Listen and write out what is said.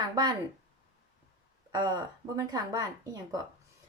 างบ้าน บ่แม่นข้างบ้าน อิหยังเกาะ